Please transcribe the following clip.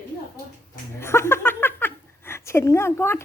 เช็ดเหงื่อก่อน